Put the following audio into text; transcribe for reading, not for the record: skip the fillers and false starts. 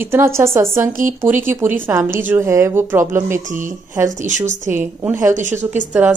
इतना अच्छा सत्संग कि पूरी की पूरी फैमिली जो है वो प्रॉब्लम में थी, हेल्थ इश्यूज थे, उन हेल्थ इश्यूज को किस तरह।